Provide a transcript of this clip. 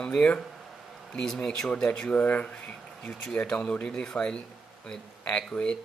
Somewhere, please make sure that you downloaded the file with accurate.